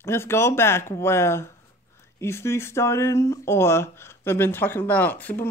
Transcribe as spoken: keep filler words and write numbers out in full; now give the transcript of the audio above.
Let's go back where E three started, or they've been talking about Super